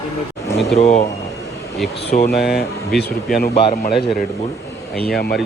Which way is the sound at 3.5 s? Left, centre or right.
Left.